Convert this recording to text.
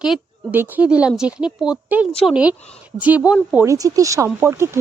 দেখিয়ে দিলাম, যেখানে প্রত্যেকজনের জীবন পরিচিতি সম্পর্কে।